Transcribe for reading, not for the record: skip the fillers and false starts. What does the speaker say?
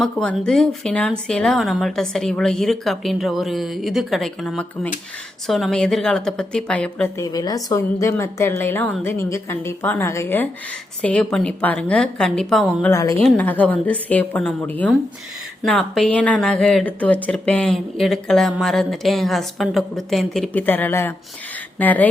நமக்கு வந்து ஃபினான்சியலாக நம்மள்ட்ட சரி இவ்வளோ இருக்குது அப்படின்ற ஒரு இது கிடைக்கும் நமக்குமே. ஸோ நம்ம எதிர்காலத்தை பற்றி பயப்பட தேவையில்லை. ஸோ இந்த மெத்தட்லாம் வந்து நீங்கள் கண்டிப்பாக நகையை சேவ் பண்ணி பாருங்கள். கண்டிப்பாக உங்களாலையும் நகை வந்து சேவ் பண்ண முடியும். நான் அப்பயே நான் நகை எடுத்து வச்சுருப்பேன், எடுக்கலை, மறந்துட்டேன், என் ஹஸ்பண்ட்டை கொடுத்தேன், திருப்பி தரலை, நிறைய.